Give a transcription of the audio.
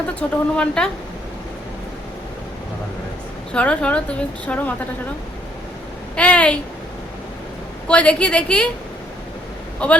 তো ছোট হনুমানটা। সরো সরো, তুমি একটু সরো, মাথাটা সরো। এই কই দেখি দেখি। ওবার।